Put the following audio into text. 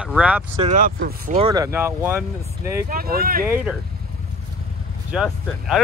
That wraps it up for Florida. Not one snake or gator. Justin, I